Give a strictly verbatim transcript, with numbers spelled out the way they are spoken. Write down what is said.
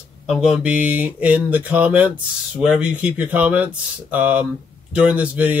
I'm gonna be in the comments, wherever you keep your comments, um, during this video.